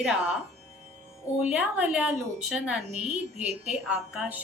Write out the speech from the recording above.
ओल्यावल्या लोचनांनी भेटे आकाश.